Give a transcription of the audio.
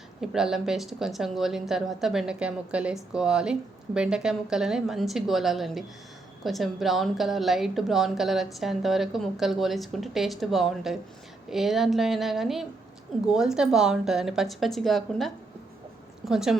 ఇప్పుడు అల్లం పేస్ట్ కొంచెం గోలిన తర్వాత బెండకాయ ముక్కలు వేసుకోవాలి. బెండకాయ ముక్కలు అనేవి మంచి గోలాలండి. కొంచెం brown colour, light brown colour వచ్చేంత వరకు ముక్కలు గోలించుకుంటే టేస్ట్ బాగుంటుంది. ఏ దాంట్లో అయినా కానీ గోలితే బాగుంటుంది అండి, పచ్చి పచ్చి కాకుండా కొంచెం.